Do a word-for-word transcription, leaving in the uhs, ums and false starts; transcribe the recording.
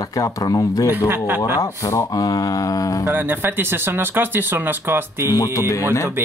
Capra non vedo ora, però... Eh... Però in effetti se sono nascosti sono nascosti molto bene. Molto bene.